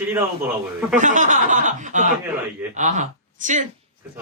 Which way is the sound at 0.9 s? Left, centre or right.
Right.